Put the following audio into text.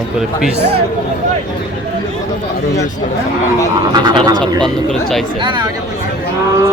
করে পিস। 56.5 করে চাইছে।